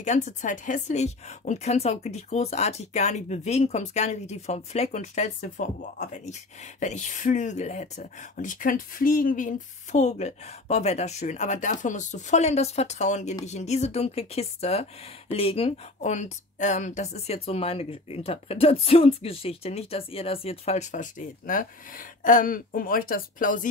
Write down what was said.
Die ganze Zeit hässlich und kannst auch dich großartig gar nicht bewegen, kommst gar nicht richtig vom Fleck und stellst dir vor, boah, wenn ich Flügel hätte und ich könnte fliegen wie ein Vogel, boah, wäre das schön. Aber dafür musst du voll in das Vertrauen gehen, dich in diese dunkle Kiste legen und das ist jetzt so meine Interpretationsgeschichte, nicht, dass ihr das jetzt falsch versteht, ne? Um euch das plausibel